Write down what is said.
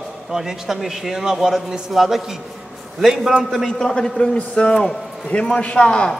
Então a gente tá mexendo agora nesse lado aqui. Lembrando também, troca de transmissão, remanchar.